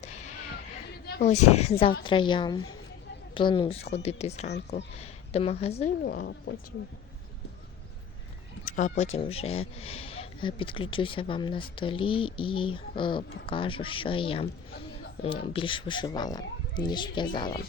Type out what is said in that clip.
Ось завтра я планую сходити зранку до магазину, а потім вже підключуся вам на столі і покажу, що я більш вишивала, ніж в'язала.